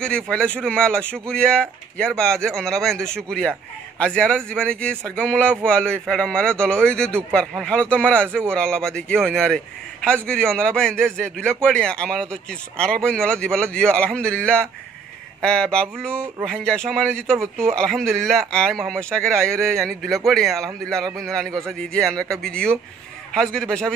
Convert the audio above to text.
Gorí foila cúru ma Allar cúkuriya, yar baade onora báiyaindor cúkuriya. Aijja añárar zibá niki sairgúa mula fua loi feçor mazé dola óiye de duk far, hon hálotor mazé asé uore Allah bade kiyé hoi no fare. Hás gorí onora báiyainde ze 2 lak thiañ amanotor cis añárar bóinolla dibálla diyó, alhamdulillah. Babulu Rohingya Somani torfóttu alhamdulillah, añí Muhammad Shakir aiyóre, yani 2 lak thiañ alhamdulillah añárar bóinolla aní gosái di diyé, añárar ekká video. Hás gorí beca.